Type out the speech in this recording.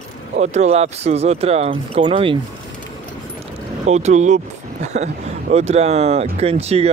Outro lapsus, outra... Qual o nome? Outro loop, outra cantiga.